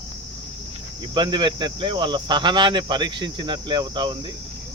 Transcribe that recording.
ఇబ్బంది పెట్టినట్లే, వాళ్ళ సహనాన్ని పరీక్షించినట్లే అవుతా ఉంది.